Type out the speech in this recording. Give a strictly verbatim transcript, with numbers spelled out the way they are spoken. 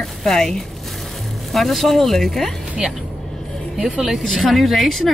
Bij. Maar dat is wel heel leuk, hè? Ja. Heel veel leuke dingen. Ze gaan nu racen naar